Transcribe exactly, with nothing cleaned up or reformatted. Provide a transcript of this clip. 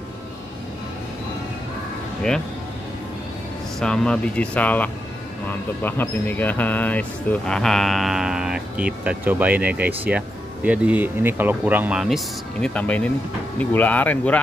Ya. Sama biji salak. Mantep banget ini guys tuh. Aha, kita cobain ya guys ya. Dia di ini kalau kurang manis, ini tambahin ini. Ini gula aren, gula.